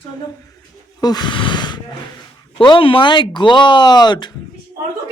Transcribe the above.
Oh my God.